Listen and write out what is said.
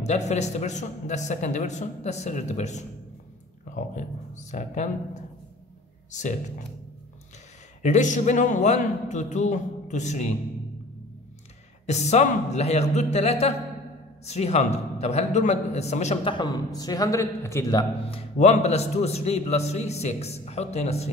ده ال first person، ده ال second person، ده ال third person اهو، second، third. ال ratio بينهم 1 to 2 to 3. ال sum اللي هياخدوه الثلاثة 300. طب هل دول السمشن بتاعهم 300؟ أكيد لا. 1 plus 2 3 plus 3 6، أحط هنا.